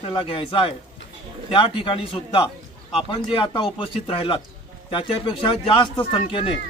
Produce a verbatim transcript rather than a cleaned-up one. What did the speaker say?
आपल्याला घ्यायचा आहे, त्या ठिकाणी सुद्धा आपण जे आता उपस्थित राहिलात त्याच्यापेक्षा जास्त संख्येने.